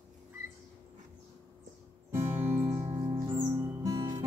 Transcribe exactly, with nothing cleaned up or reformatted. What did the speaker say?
(no speech)